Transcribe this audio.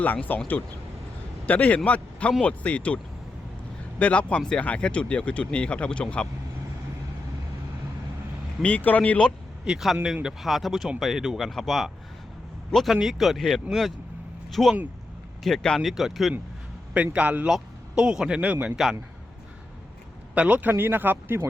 หลัง 2 จุด จะได้เห็นว่าทั้งหมด 4 จุด ได้รับความเสียหายแค่จุดเดียวคือจุดนี้ครับท่านผู้ชมครับ มีกรณีรถอีกคันหนึ่งเดี๋ยวพาท่านผู้ชมไปดูกันครับว่า รถคันนี้เกิดเหตุเมื่อช่วงเหตุการณ์นี้เกิดขึ้น เป็นการล็อกตู้คอนเทนเนอร์เหมือนกัน แต่รถคันนี้นะครับที่ผม